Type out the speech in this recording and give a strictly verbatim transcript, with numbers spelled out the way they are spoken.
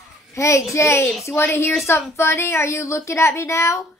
Hey, James, you want to hear something funny? Are you looking at me now?